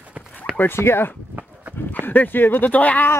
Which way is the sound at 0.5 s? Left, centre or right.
Left.